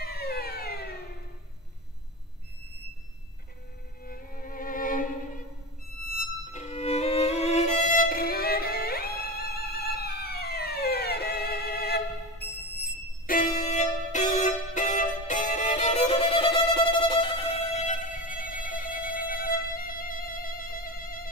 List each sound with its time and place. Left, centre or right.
0.0 s a sound: left
4.0 s violin: left
6.1 s violin: left